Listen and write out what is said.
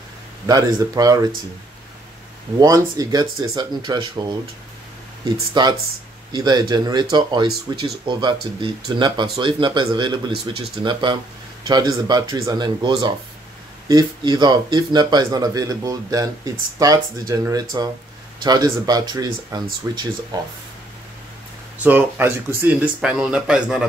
That is the priority. Once it gets to a certain threshold, it starts either a generator or it switches over to NEPA. So if NEPA is available, it switches to NEPA, charges the batteries, and then goes off. If NEPA is not available, then it starts the generator, charges the batteries, and switches off. So as you can see in this panel, NEPA is not